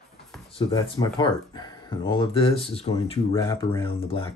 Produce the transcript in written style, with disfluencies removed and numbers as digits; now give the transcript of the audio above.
So that's my part. And all of this is going to wrap around the black.